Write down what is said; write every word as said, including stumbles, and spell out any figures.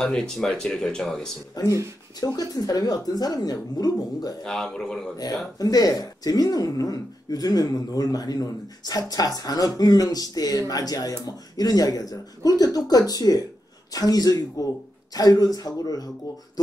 않을지 말지를 결정하겠습니다. 아니, 최욱 같은 사람이 어떤 사람이냐고 물어본 거예요. 아, 물어보는 겁니까? 예. 근데 재밌는 거는 요즘에 뭐 널 많이 노는 사 차 산업혁명 시대에 네. 맞이하여 뭐 이런 이야기 하잖아. 그럴 때 똑같이 창의적이고 자유로운 사고를 하고.